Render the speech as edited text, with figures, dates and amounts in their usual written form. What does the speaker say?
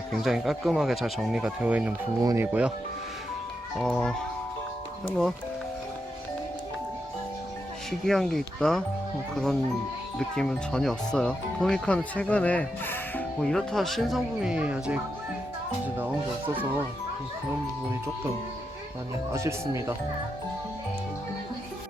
굉장히 깔끔하게 잘 정리가 되어 있는 부분이고요. 뭐 희귀한 게 있다 뭐 그런 느낌은 전혀 없어요. 토미카는 최근에 뭐 이렇다 신상품이 아직 이제 나온 게 없어서 그런 부분이 조금 많이 아쉽습니다.